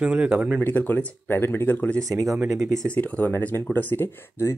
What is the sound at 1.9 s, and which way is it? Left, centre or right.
Speech, right.